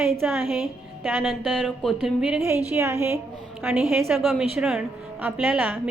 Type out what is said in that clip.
घ्यायचं आहे, त्यानंतर कोथिंबीर घ्यायची आहे आणि हे सगळं मिश्रण आपल्याला.